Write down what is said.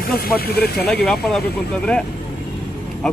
Business ಮಾಡ್ತಿದ್ರೆ ಚೆನ್ನಾಗಿ ವ್ಯಾಪಾರ ಆಗಬೇಕು ಅಂತಂದ್ರೆ.